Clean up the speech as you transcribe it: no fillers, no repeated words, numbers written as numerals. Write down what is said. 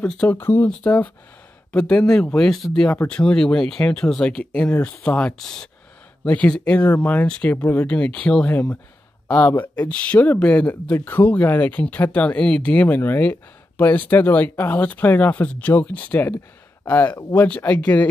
It's so cool and stuff. But then they wasted the opportunity when it came to his, like, inner thoughts. Like, his inner mindscape where they're going to kill him. It should have been the cool guy that can cut down any demon, right? But instead they're like, oh, let's play it off as a joke instead. Which I get it.